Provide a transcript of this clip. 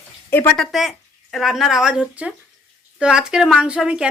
এপাটাতে রান্নার আওয়াজ হচ্ছে। তো আজকের মাংস আমি কেন